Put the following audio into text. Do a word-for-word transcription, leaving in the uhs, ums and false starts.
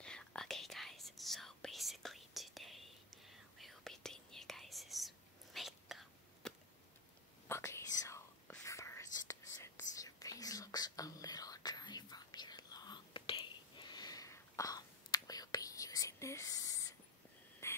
Okay guys, so basically today we will be doing you guys' makeup. Okay, so first, since your face looks a little dry from your long day, um, we'll be using this.